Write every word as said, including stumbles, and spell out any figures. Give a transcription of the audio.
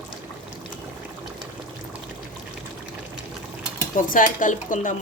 ఒకసారి కలుపుకుందాం.